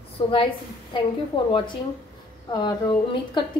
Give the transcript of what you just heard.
So guys, thank you for watching और उम्मीद करती